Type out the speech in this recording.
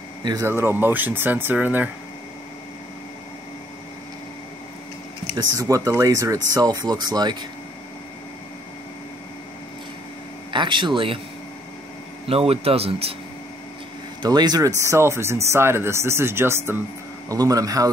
There's that little motion sensor in there. This is what the laser itself looks like. Actually, no, it doesn't. The laser itself is inside of this. This is just the aluminum housing.